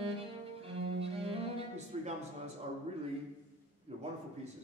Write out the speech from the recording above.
These three gamba sonatas are really wonderful pieces.